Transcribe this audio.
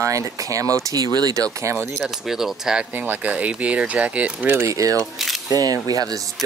Camo tee, really dope camo. Then you got this weird little tag thing like an aviator jacket, really ill. Then we have this